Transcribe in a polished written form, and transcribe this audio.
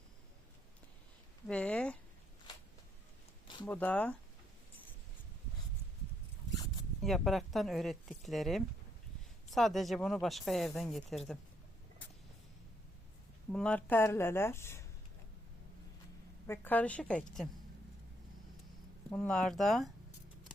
Ve bu da yapraktan öğrettiklerim. Sadece bunu başka yerden getirdim. Bunlar perleler ve karışık ektim. Bunlar da.